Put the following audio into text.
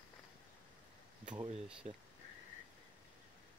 Boję się.